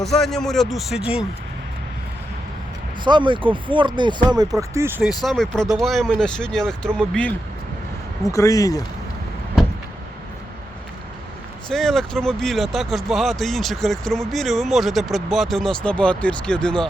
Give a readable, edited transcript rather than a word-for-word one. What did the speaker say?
На задньому ряду сидінь. Самий комфортний, самий практичний, самий продаваємий на сьогодні електромобіль в Україні. Цей електромобіль, а також багато інших електромобілів ви можете придбати у нас на Богатирській 1А.